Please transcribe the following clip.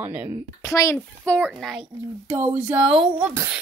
On him. Playing Fortnite, you dozo.